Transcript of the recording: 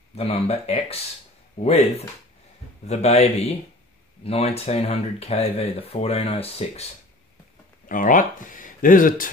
The number X with the baby 1900 kV, the 1406. All right, this is a